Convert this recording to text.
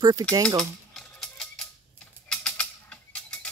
Perfect angle.